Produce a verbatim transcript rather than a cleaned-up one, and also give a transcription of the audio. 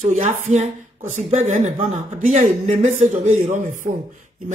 So ya fien cause he beg ene bana abi ya ne message of ye on my phone.